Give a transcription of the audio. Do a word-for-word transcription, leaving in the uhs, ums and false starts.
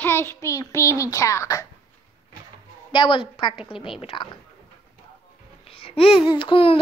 Can't speak baby talk. That was practically baby talk. This is cool.